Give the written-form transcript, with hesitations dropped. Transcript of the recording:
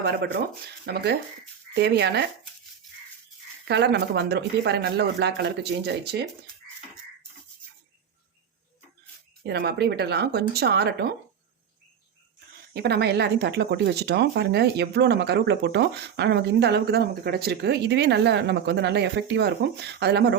வறுபட்டுரும். நமக்கு தேவையான கலர் நமக்கு வந்துடும். இப்போயே பாருங்கள், நல்ல ஒரு பிளாக் கலருக்கு சேஞ்ச் ஆயிடுச்சு. இதை நம்ம அப்படியே விட்டுடலாம், கொஞ்சம் ஆறட்டும். இப்போ நம்ம எல்லாத்தையும் தட்டில் கொட்டி வச்சுட்டோம். பாருங்கள், எவ்வளோ நம்ம கருவேப்பிலை போட்டோம். ஆனால் நமக்கு இந்த அளவுக்கு தான் நமக்கு கிடச்சிருக்கு. இதுவே நல்லா நமக்கு வந்து நல்லா எஃபெக்டிவாக இருக்கும். அது இல்லாமல்.